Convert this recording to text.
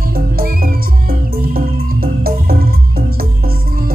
(no speech)